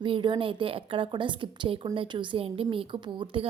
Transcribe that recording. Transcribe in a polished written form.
వీడియోని అయితే ఎక్కడ కూడా స్కిప్ చేయకుండా చూసేయండి, మీకు పూర్తిగా.